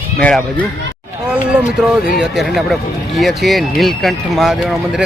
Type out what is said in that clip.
મેળા બાજુ. હલો મિત્રો, જોઈ લો, અત્યારે આપણે ગયા છીએ નીલકંઠ મહાદેવના મંદિરે.